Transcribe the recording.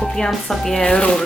Kupiłam sobie.